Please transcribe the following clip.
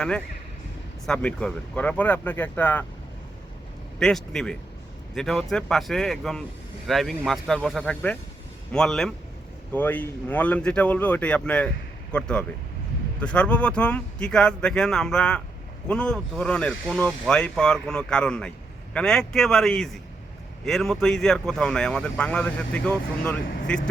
এখানে সাবমিট করবেন। করার পরে আপনাকে একটা টেস্ট নিবে, যেটা হচ্ছে পাশে একজন ড্রাইভিং মাস্টার বসা থাকবে, মোয়াল্লেম। তো ওই মোয়াল্লেম যেটা বলবে ওইটাই আপনি করতে হবে। তো সর্বপ্রথম কি কাজ দেখেন, আমরা কোনো ধরনের কোনো ভয় পাওয়ার কোনো কারণ নাই, কারণ একেবারে ইজি, এর মতো ইজি আর কোথাও নাই। আমাদের বাংলাদেশের থেকেও সুন্দর সিস্টেম।